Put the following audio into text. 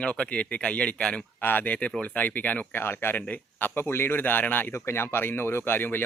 കേട്ട് കൈയടിക്കാനും അദ്ദേഹത്തെ പ്രോത്സാഹിപ്പിക്കാനും ഒക്കെ ആൾക്കാരുണ്ട്. അപ്പോൾ പുള്ളിയുടെ ഒരു ധാരണ ഇതൊക്കെ ഞാൻ പറയുന്ന ഓരോ കാര്യവും വലിയ